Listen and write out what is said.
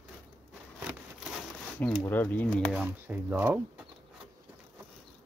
Singură linie am să-i dau.